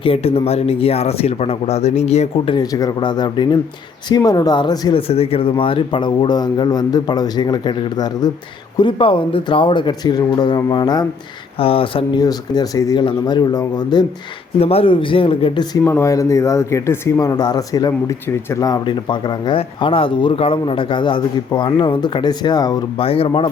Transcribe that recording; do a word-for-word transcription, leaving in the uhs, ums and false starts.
கேட்டு இந்த மாதிரி நீங்கள் ஏன் அரசியல் பண்ணக்கூடாது, நீங்கள் ஏன் கூட்டணி வச்சுக்கிறக்கூடாது அப்படின்னு சீமானோட அரசியலை சிதைக்கிறது மாதிரி பல ஊடகங்கள் வந்து பல விஷயங்களை கேட்டுக்கிட்டு தான் இருக்குது. குறிப்பாக வந்து திராவிட கட்சிகளின் ஊடகமான சன் நியூஸ், கலைஞர் செய்திகள் அந்த மாதிரி உள்ளவங்க வந்து இந்த மாதிரி ஒரு விஷயங்களை கேட்டு சீமான் வாயிலேருந்து ஏதாவது கேட்டு சீமானோட அரசியலை முடிச்சு வச்சிடலாம் அப்படின்னு பார்க்குறாங்க. ஆனால் அது ஒரு காலமும் நடக்காது. அதுக்கு இப்போ அண்ணன் வந்து கடைசியாக ஒரு பயங்கரமான.